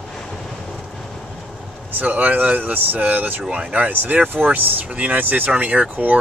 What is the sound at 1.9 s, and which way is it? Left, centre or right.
Speech, right.